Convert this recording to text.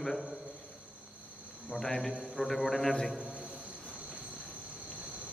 What I wrote about energy.